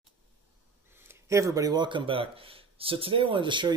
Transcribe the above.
Hey everybody, welcome back. So today I wanted to show